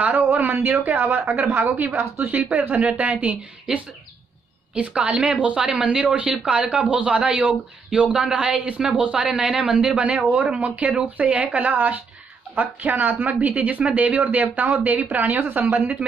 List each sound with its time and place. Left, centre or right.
0.0 s a woman's voice: right